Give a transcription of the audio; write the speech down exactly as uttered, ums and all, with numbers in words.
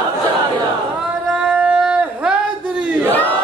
नारे हैदरी।